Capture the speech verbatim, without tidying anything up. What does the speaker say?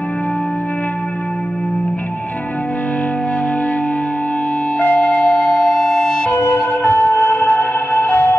(no speech)